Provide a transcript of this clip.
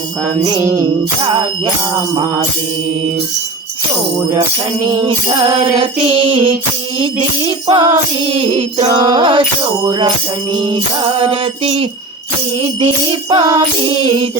શંખને જાગ્યા મહાદેવ. સોરઠની ધરતી કીધી પવિત્ર, સોરઠની ધરતી કીધી પવિત્ર.